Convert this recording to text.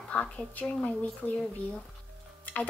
Pocket during my weekly review. I